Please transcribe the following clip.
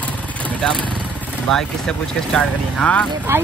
बेटा बाइक किससे पूछ के स्टार्ट करी? हाँ।